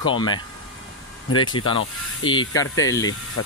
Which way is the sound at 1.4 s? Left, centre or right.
Centre.